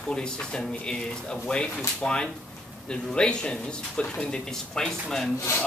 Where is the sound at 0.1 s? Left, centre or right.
Centre.